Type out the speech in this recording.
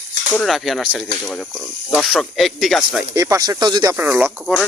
করে রাফিয়া নার্সারিতে যোগাযোগ করুন। দর্শক, একটি গাছ নয়, এই পাশেরটাও যদি আপনারা লক্ষ্য করেন।